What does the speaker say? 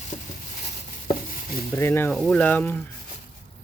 Libre na ang ulam.